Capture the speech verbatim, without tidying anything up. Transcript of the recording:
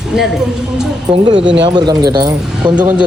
என்னது? பொங்கல் எதுவும் ஞாபகம் இருக்கான்னு கேட்டேன். கொஞ்சம் கொஞ்சம்.